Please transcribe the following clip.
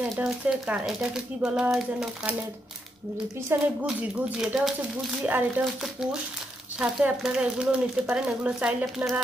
এটা হচ্ছে এটাকে কি বলা হয় যেন, কানের পিছনে গুজি, গুজি, এটা হচ্ছে গুজি আর এটা হচ্ছে পুশ। সাথে আপনারা এগুলো নিতে পারেন। এগুলো চাইলে আপনারা